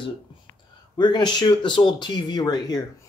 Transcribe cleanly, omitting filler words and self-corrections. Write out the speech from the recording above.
We're going to shoot this old TV right here.